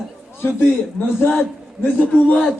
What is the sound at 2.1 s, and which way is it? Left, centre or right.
Speech, left.